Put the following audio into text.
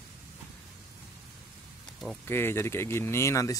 Oke, jadi kayak gini nanti.